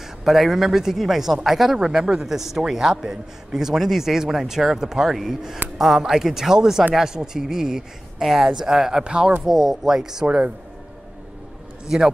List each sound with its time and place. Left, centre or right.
0.0 s speech: centre
10.2 s speech: right